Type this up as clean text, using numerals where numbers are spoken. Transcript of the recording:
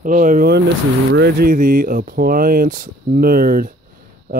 Hello everyone, this is Reggie the Appliance Nerd.